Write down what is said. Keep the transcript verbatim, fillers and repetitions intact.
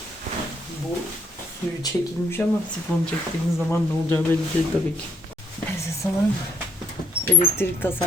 Bu suyu çekilmiş ama sifonu çektiğimiz zaman ne olacağı belli değil tabii ki. Neyse, sanırım elektrik tasarrufu.